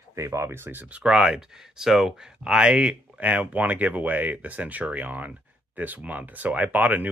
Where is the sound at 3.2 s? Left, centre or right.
Right.